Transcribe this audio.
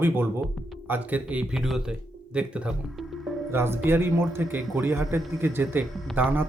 বলবো আজকের এই ভিডিওতে, দেখতে থাকুন। রাসবিহারী মোড় থেকে গড়িয়াহাটের দিকে যেতে ডান হাত।